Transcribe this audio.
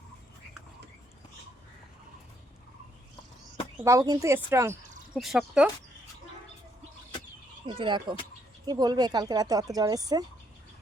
বাবু কিন্তু স্ট্রং, খুব শক্ত। এই যে দেখো, কি বলবে, কালকে রাতে অত জ্বর এসছে।